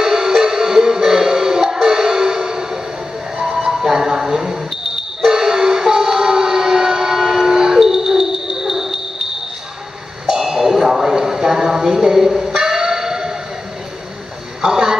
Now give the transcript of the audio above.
Đi về. Cho anh ăn miếng. Ngủ rồi, cho anh ăn miếng đi. Không cho anh.